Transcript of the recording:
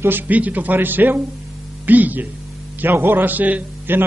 Στο σπίτι του Φαρισαίου πήγε και αγόρασε ένα.